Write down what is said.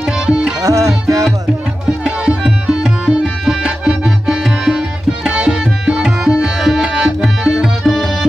हाँ, क्या बात।